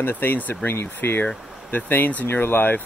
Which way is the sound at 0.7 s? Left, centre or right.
Left.